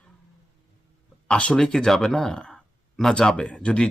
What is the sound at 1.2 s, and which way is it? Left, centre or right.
Speech, left.